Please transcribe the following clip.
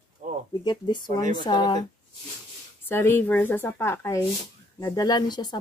We get this one sa river, sa sapa kay nadala ni siya sa.